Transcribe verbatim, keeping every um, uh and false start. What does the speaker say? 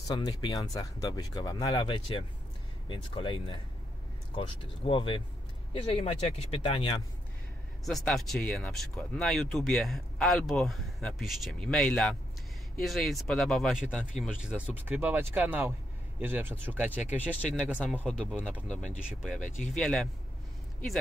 Rozsądnych pieniądzach dowieźć go Wam na lawecie, więc kolejne koszty z głowy. Jeżeli macie jakieś pytania, zostawcie je na przykład na YouTubie albo napiszcie mi maila. Jeżeli spodobał Wam się ten film, możecie zasubskrybować kanał. Jeżeli na przykład szukacie jakiegoś jeszcze innego samochodu, bo na pewno będzie się pojawiać ich wiele. I za